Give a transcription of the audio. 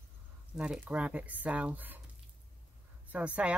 Let it grab itself. So I say